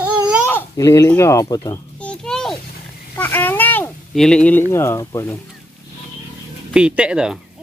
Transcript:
Ili-ili ki apa to? Iki. Kanan. Ili-ili ki apa to? Pitik to?